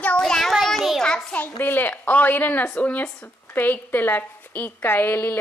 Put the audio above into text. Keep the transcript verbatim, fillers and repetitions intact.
Dile, oh, miren las uñas fake de la Ikaeli.